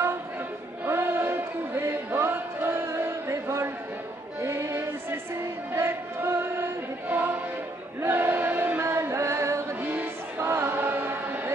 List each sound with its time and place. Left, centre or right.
0.8 s music: right
5.8 s chant: right
7.1 s choir: right
10.4 s chant: right